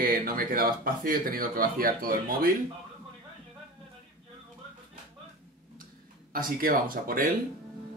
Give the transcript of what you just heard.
No me quedaba espacio y he tenido que vaciar todo el móvil. Así que vamos a por él.